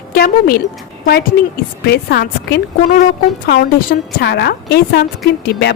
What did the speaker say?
Chamomile whitening spray sunscreen, কোনো রকম foundation ছাড়া এই সানস্ক্রিনটি।